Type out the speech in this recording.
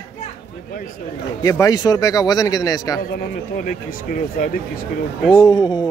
ये 2200 रुपये का। वज़न कितना है इसका? वज़न में तो 21 किलो, 21.5 किलो। ओह।